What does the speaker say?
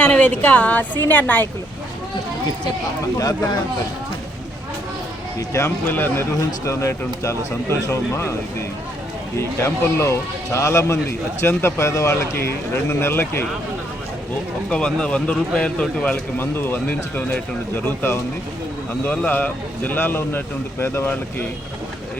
వేదిక సీనియర్ నాయకులు. ఈ క్యాంపు ఇలా నిర్వహించడం అనేటువంటి చాలా సంతోషం అమ్మా. ఇది ఈ క్యాంపుల్లో చాలామంది అత్యంత పేదవాళ్ళకి 2 నెలలకి ఒక్క 100 రూపాయలతోటి వాళ్ళకి మందు అందించడం అనేటువంటి జరుగుతూ ఉంది. అందువల్ల జిల్లాలో ఉన్నటువంటి పేదవాళ్ళకి.